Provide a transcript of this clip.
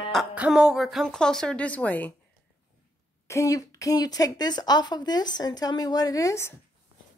Come over, come closer this way. Can you take this off of this and tell me what it is?